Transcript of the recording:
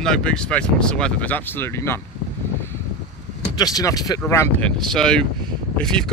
No boot space whatsoever, there's absolutely none. Just enough to fit the ramp in. So if you've